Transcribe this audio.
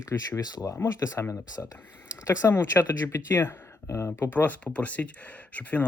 Ключові слова. Можете самі написати. Так само в чату GPT попросіть, щоб він